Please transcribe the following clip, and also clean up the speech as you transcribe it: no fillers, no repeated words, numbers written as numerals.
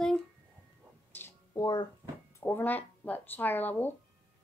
Or Corviknight, that's higher level.